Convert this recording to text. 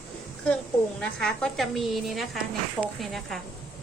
เครื่องปรุงนะคะก็จะมีนี่นะคะในครกนี่นะคะ